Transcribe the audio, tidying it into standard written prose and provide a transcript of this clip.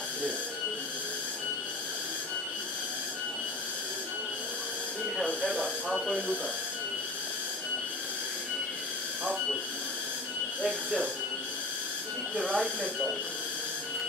Yes. Inhale, head up, halfway look up. Halfway. Exhale. Kick the right leg back.